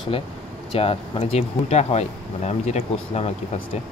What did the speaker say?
আসলে যা মানে যে ভুলটা হয়, মানে আমি যেটা করছিলাম আর কি ফার্স্টে।